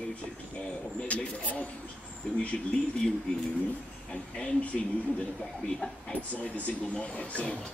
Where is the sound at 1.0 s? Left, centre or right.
Left.